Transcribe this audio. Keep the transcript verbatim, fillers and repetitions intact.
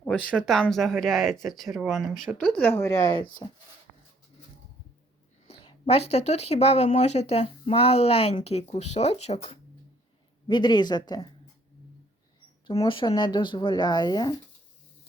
Ось що там загоряється червоним, що тут загоряється. Бачите, тут хіба ви можете маленький кусочок відрізати, тому що не дозволяє.